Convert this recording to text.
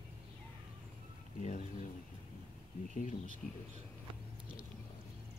Yeah, they're really good. The occasional mosquitoes.